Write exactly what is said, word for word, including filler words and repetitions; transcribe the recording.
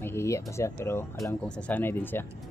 Nahihiya pa siya pero alam kong sasanay din siya.